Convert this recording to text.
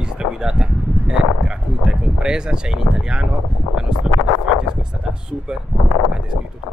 Visita guidata è gratuita e compresa, c'è in italiano, la nostra guida Francesco è stata super, ha descritto tutto.